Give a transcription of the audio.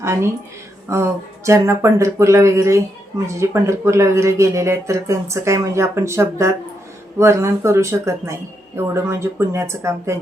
आणि ज्यांना पंढरपूरला वगैरे म्हणजे जे पंढरपूरला वगैरे गेलेले आहेत तर त्यांचं काय म्हणजे आपण शब्दात वर्णन करू शकत नाही, एवढं म्हणजे पुण्याचं काम.